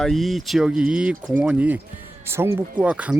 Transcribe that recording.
이 지역이, 이 공원이 성북구와